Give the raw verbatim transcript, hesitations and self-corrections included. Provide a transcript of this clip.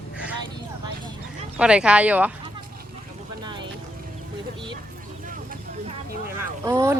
พอได้ขายอยู่เหรอ โอ้